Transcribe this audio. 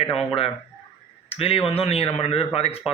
அவங்க கூட வெளியே வந்தோம். நீங்கள் நம்ம ரெண்டு பேரும் ப்ராஜெக்ட்ஸ்.